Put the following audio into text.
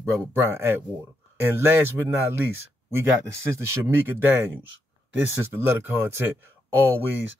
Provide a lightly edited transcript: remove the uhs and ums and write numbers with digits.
Brother Brian Atwater. And last but not least, we got the sister Shamika Daniels. This sister love the content, always.